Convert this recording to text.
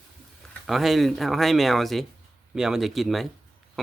เอาให้แมวสิ แมวมันจะกินไหม